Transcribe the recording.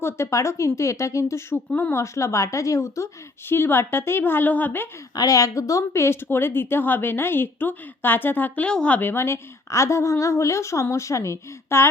করতে পারো, কিন্তু এটা কিন্তু শুকনো মশলা বাটা যেহেতু শিল বাটটাতেই ভালো হবে। আর একদম পেস্ট করে দিতে হবে না, একটু কাঁচা থাকলেও হবে, মানে আধা ভাঙা হলেও সমস্যা নেই। তার।